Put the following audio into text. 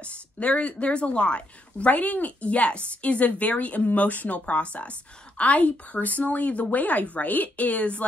There's a lot. Writing, yes, is a very emotional process. I personally, the way I write is